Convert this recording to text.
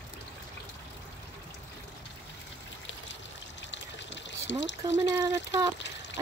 Smoke coming out of the top.